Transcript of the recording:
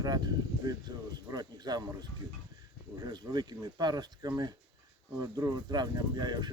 Від зворотніх заморозків, вже з великими паростками. 2 травня я його ще